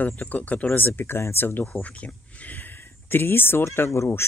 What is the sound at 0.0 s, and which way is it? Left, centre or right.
Speech, centre.